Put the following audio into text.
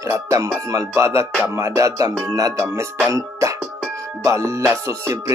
Rata más malvada, camarada, a mí nada me espanta. Balazo siempre.